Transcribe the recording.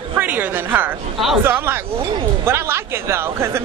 Prettier than her. Oh. So I'm like, ooh, but I like it though, because it